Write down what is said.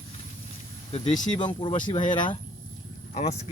তো দেশি এবং প্রবাসী ভাইয়েরা, আমার।